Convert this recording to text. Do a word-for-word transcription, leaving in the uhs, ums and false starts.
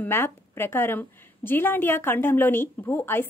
Map ప్రకారం జీలాండియా ఖండంలోని భూ.